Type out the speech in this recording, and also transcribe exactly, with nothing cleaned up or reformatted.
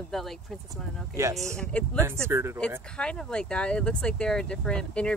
The like Princess Mononoke. Yes. And it looks And Spirited Away. It's kind of like that. It looks like there are different inner.